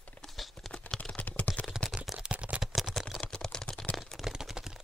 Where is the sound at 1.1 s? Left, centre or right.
Left.